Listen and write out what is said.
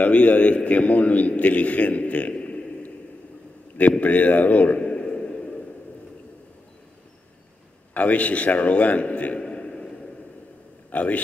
La vida de este mono inteligente, depredador, a veces arrogante, a veces